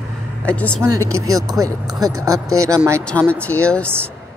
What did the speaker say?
I just wanted to give you a quick update on my tomatillos.